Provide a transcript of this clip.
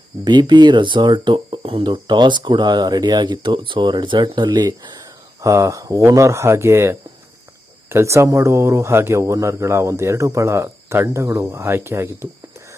Bibi resort ಒಂದು task ಕೂಡ ರೆಡಿಯಾಗಿತ್ತು. So ರೆಸಾರ್ಟ್ನಲ್ಲಿ ಓನರ್ ಹಾಗೆ ಕೆಲಸ ಮಾಡುವವರು ಹಾಗೆ ಓನರ್ಗಳ ಒಂದು ಎರಡು ಬಳ ತಂಡಗಳು ಆಯ್ಕೆಯಾಗಿತ್ತು.